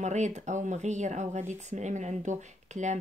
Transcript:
مريض او مغير او غادي تسمعي من عنده كلام.